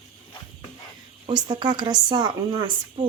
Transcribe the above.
Ось така краса у нас.